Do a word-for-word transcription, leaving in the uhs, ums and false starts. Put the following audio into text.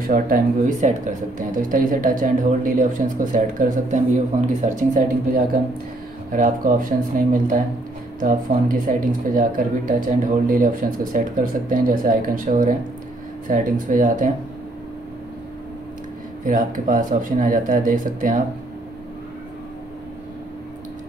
Short time को भी set कर सकते हैं। तो इस तरीके से touch and hold delay options को सेट कर सकते हैं वीवो फ़ोन की सर्चिंग सेटिंग पे जाकर। अगर आपको ऑप्शंस नहीं मिलता है तो आप फ़ोन की सेटिंग्स पे जाकर भी touch and hold delay options को सेट कर सकते हैं। जैसे आइकन शो हो रहे हैं, सेटिंग्स पे जाते हैं, फिर आपके पास ऑप्शन आ जाता है, देख सकते हैं आप।